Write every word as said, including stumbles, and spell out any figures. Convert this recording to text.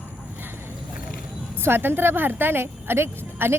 स्वातंत्र्य भारताने अनेक अनेक.